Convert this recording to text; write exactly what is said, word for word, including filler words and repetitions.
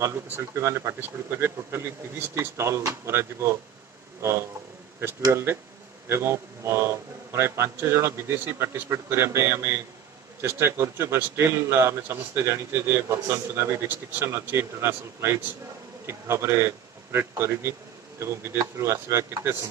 ବାଲୁକା ଶିଳ୍ପୀମାନେ ପାର୍ଟିସିପେଟ୍ କରିବେ। ଟୋଟାଲି ତିରିଶଟି ଷ୍ଟଲ୍ କରାଯିବ ଫେଷ୍ଟିଭାଲରେ ଏବଂ ପ୍ରାୟ ପାଞ୍ଚ ଜଣ ବିଦେଶୀ ପାର୍ଟିସିପେଟ୍ କରିବା ପାଇଁ ଆମେ ଚେଷ୍ଟା କରୁଛୁ। ବଟ୍ ଷ୍ଟିଲ୍ ଆମେ ସମସ୍ତେ ଜାଣିଛେ ଯେ ବର୍ତ୍ତମାନ ସୁଦ୍ଧା ବି ରେଷ୍ଟ୍ରିକ୍ସନ୍ ଅଛି, ଇଣ୍ଟରନ୍ୟାସନାଲ ଫ୍ଲାଇଟ୍ସ ଠିକ୍ ଭାବରେ ଅପରେଟ୍ କରିନି ଏବଂ ବିଦେଶରୁ ଆସିବା କେତେ।